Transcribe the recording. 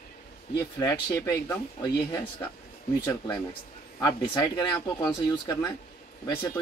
ये flat shape है एकदम, और ये है इसका म्यूचुअल क्लाइमैक्स। आप डिसाइड करें आपको कौन सा यूज़ करना है। वैसे तो।